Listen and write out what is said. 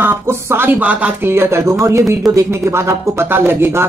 आपको सारी बात आज क्लियर कर दूंगा और ये वीडियो देखने के बाद आपको पता लगेगा।